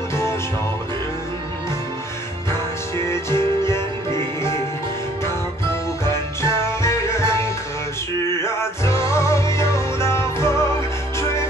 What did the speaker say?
多少人？他写进眼里，他不敢承认。可是啊，总有那风吹。